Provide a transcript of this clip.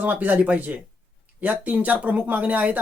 माफी झाली पाहिजे. या 3-4 प्रमुख मागण्या आहेत.